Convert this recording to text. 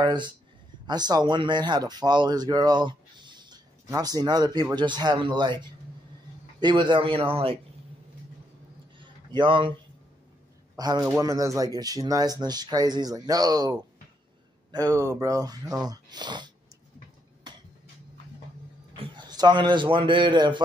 I saw one man had to follow his girl. And I've seen other people just having to, like, be with them, you know, like, young. Having a woman that's like, if she's nice and then she's crazy, he's like, no. No, bro, no. I was talking to this one dude at